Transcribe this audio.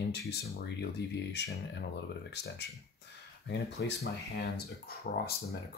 Into some radial deviation and a little bit of extension. I'm going to place my hands across the